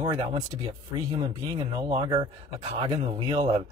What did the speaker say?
That wants to be a free human being and no longer a cog in the wheel of